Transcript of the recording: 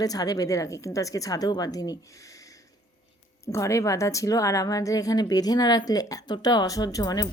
ছাদে বেঁধে রাখি, কিন্তু আজকে ছাদেও বাঁধিনি, ঘরে বাঁধা ছিল। আর আমাদের এখানে বেঁধে না রাখলে এতটা অসহ্য, মানে।